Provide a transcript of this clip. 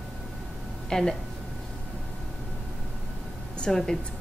And so if it's